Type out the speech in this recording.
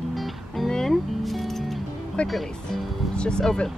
And then quick release. It's just over the